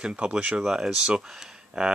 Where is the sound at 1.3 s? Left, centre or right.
Centre.